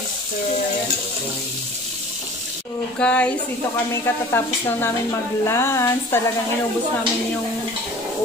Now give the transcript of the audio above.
So guys, dito kami, katatapos lang namin mag-lunch. Talagang inubos namin yung